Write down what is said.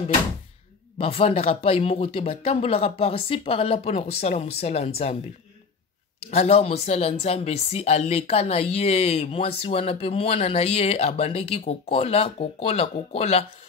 Bavandaka pai moko te, batambolaka par-ci par-là mpona kosala mosala ya Nzambe. Alors mosala ya Nzambe esi aleka na ye, mwasi wana mpe mwana na ye abandaki kokola, kokola, kokola.